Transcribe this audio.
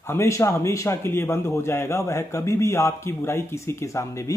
हमेशा हमेशा के लिए बंद हो जाएगा। वह कभी भी आपकी बुराई किसी के सामने भी।